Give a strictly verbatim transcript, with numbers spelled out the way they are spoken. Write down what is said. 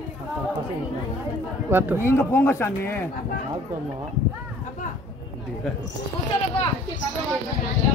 வரட்டும். நீங்க போங்க சாமி.